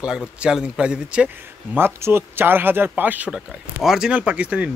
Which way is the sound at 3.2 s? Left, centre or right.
Centre.